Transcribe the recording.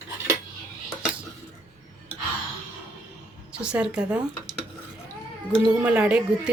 చూసారు కదా, గుమగుమలాడే గుత్తి.